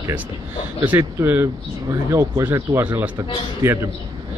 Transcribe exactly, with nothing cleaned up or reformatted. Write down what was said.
Kestä. Ja sitten joukkue se tuo sellaista tietyn.